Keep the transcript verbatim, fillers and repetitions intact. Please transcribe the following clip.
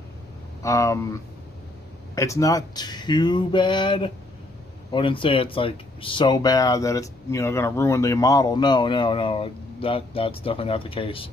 Um, it's not too bad. I wouldn't say it's like so bad that it's, you know, gonna ruin the model. No, no, no. That that's definitely not the case.